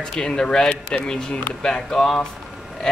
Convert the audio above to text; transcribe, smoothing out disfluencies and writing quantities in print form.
It's getting the red, that means you need to back off.